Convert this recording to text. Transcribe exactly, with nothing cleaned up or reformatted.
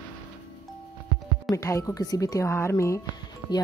मिठाई को किसी भी त्यौहार में या।